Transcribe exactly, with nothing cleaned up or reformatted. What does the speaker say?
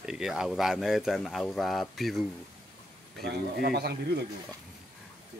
Iki aurane dan aura biru. Biru iki Pasang biru lho iki.